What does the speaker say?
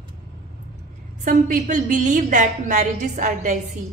Some people believe that marriages are dicey.